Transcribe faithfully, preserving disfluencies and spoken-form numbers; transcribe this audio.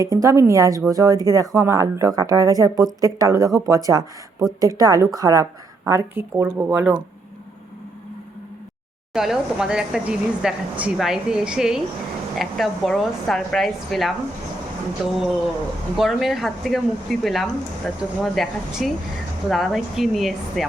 কিন্তু আমি নিয়ে আসবো। চলো, ওইদিকে দেখো আমার আলুটাও কাটা হয়ে গেছে, আর প্রত্যেকটা আলু দেখো পচা, প্রত্যেকটা আলু খারাপ। আর কি করব বলো। চলো তোমাদের একটা জিনিস দেখাচ্ছি। বাড়িতে এসেই একটা বড় সারপ্রাইজ পেলাম, তো গরমের হাত থেকে মুক্তি পেলাম। তা তো তোমাদের দেখাচ্ছি তো দাদাভাই কী নিয়ে এসছে।